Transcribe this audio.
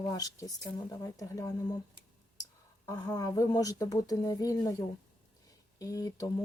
Важкість. А ну, давайте глянемо. Ага, ви можете бути невільною, і тому.